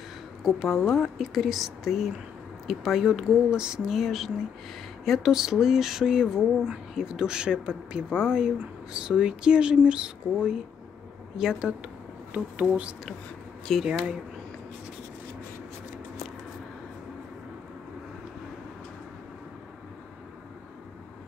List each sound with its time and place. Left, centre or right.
0.4 s speech: centre
12.5 s speech: right
13.7 s speech: centre